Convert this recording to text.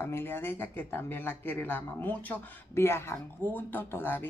Familia de ella, que también la quiere y la ama mucho, viajan juntos todavía.